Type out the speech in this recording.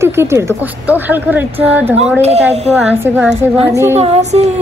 त्यो केटीहरू त कस्तो खालको रहेछ, झगडे टाइपको, हाँसेको हाँसेको गर्ने।